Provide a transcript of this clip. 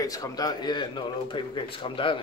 Get to come down, yeah, not a lot of people get to come down.